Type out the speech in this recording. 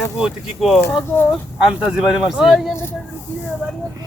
কি কো আন্তাজি বাড়ি মারছে। ওই।